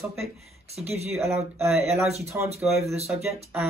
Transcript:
Topic, because it allows you time to go over the subject.